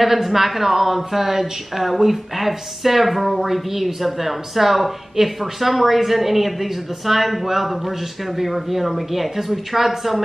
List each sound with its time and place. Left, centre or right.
0.0 s a woman's voice: centre